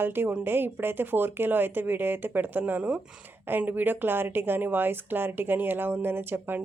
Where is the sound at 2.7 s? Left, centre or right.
Right.